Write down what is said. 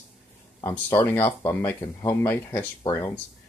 I'm starting off by making homemade hash browns.